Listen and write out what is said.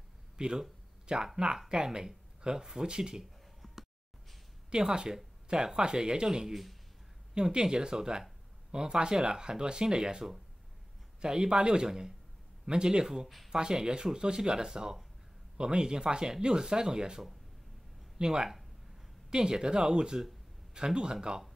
比如钾、钠、钙、镁和氟气体。电化学在化学研究领域，用电解的手段，我们发现了很多新的元素。在1869年，门捷列夫发现元素周期表的时候，我们已经发现63种元素。另外，电解得到的物质纯度很高。